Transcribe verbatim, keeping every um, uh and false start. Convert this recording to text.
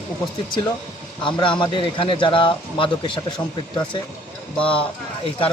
উপস্থিত ছিল। আমরা আমাদের এখানে যারা মাদকের সাথে সম্পৃক্ত আছে বা এই।